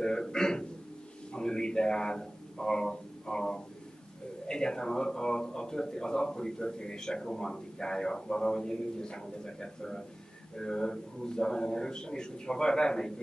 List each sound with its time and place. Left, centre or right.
0.0 s speech: centre
1.3 s a sound: centre
4.5 s speech: centre